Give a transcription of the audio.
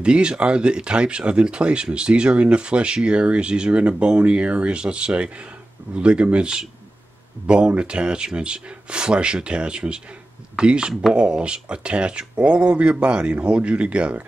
These are the types of emplacements. These are in the fleshy areas. These are in the bony areas, let's say ligaments, bone attachments, flesh attachments. These balls attach all over your body and hold you together.